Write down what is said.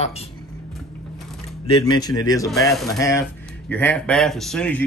Did mention it is a bath and a half. Your half bath, as soon as you